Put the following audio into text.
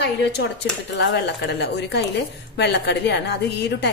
കയ്യിൽ വെച്ച് ഉടച്ചെടുത്തിട്ടുള്ള വെള്ളക്കടല, ഒരു കയ്യില് വെള്ളക്കടലയാണ്. അത് ഈ ഒരു